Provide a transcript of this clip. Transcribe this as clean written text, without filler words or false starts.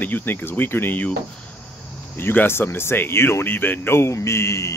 You think is weaker than you, you got something to say. You don't even know me.